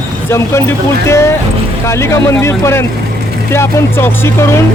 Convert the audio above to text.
जमखंडी पूल ते कालिका मंदिरपर्यंत ते आपण चौकशी करून.